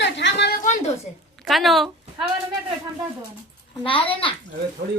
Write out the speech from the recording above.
ઠામ હવે કોણ ધોશે? કાનો. ખાવાનું મેં કર્યું, ઠામ ધોવાનું. ના રે ના. હવે થોડી.